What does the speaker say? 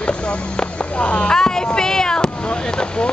I feel.